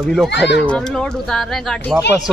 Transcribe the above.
सभी लोग खड़े हुए हम लोड उतार रहे हैं गाड़ी वापस।